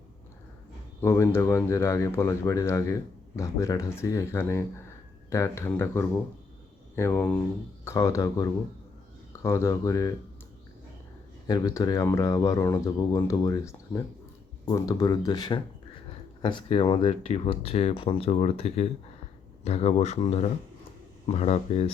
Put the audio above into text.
গোবিন্দগঞ্জের আগে, পলাশবাড়ির আগে ধাপের আঠাশি, এখানে টায়ার ঠান্ডা করব এবং খাওয়া দাওয়া করব। খাওয়া দাওয়া করে এর ভিতরে আমরা আবার রওনা দেবো গন্তব্যের স্থানে, গন্তব্যের উদ্দেশ্যে। আজকে আমাদের ট্রিপ হচ্ছে পঞ্চগড় থেকে ঢাকা বসুন্ধরা, ভাড়া পেয়েছি।